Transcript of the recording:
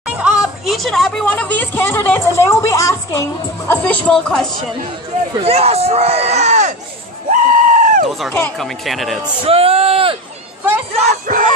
Up each and every one of these candidates, and they will be asking a fishbowl question. Yes, Reyes! Those are homecoming candidates. First up, we will